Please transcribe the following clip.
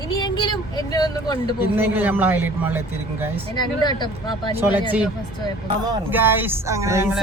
ഇനിയെങ്കിലും എന്നെ ഒന്ന് കൊണ്ടുപോകും. ഇന്നെങ്കിലും നമ്മൾ ഹൈലൈറ്റ് മാളിൽ എത്തിയിരിക്കും guys. ഞാൻ രണ്ടു വട്ടം. So let's see. First പോയപ്പോ. ഗൈസ്, അങ്ങനെ ഞങ്ങൾ.